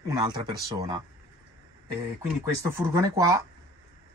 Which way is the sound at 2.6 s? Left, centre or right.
Centre.